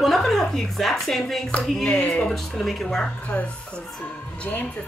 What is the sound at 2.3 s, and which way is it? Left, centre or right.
Speech, centre.